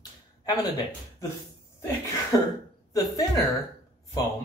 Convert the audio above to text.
Having a day. The thinner foam.